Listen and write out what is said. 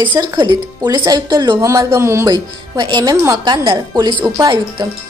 कैसर Khalid, police आयुक्त लोहमार्ग मुंबई व MM Makandar, police उपआयुक्त.